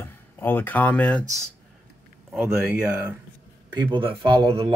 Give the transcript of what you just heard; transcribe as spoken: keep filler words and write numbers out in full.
All the comments, all the uh, people that followed along.